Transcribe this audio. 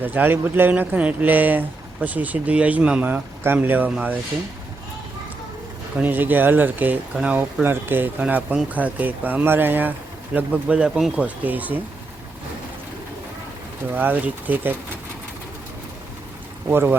જાળી બદલાવી નાખે ને એટલે પછી સીધું અજમામાં કામ લેવામાં આવે છે. ઘણી જગ્યાએ હલર કે, ઘણા ઓપનર કે, ઘણા પંખા કે, પણ અમારે અહીંયા લગભગ બધા પંખો જ કહે છે. તો આવી રીતથી કંઈક ઓરવા.